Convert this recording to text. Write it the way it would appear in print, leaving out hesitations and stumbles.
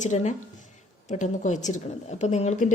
വെച്ചിട്ട് തന്നെ പെട്ടെന്ന് കുഴച്ചെടുക്കണത്. അപ്പോൾ നിങ്ങൾക്ക്